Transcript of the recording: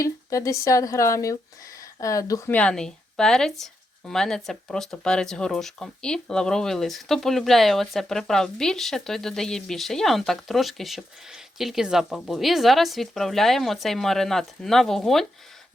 50 грамів, духмяний перець. У мене це просто перець горошком і лавровий лист. Хто полюбляє оце приправ більше, той додає більше. Я он так трошки, щоб тільки запах був. І зараз відправляємо цей маринад на вогонь.